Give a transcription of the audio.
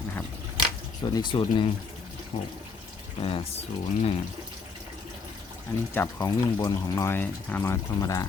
นะครับ ส่วนอีกสูตรหนึ่ง6801อันนี้จับของวิ่งบนของน้อยฮานอยธรรมดา